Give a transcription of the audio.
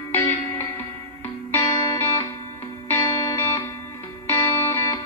(no speech)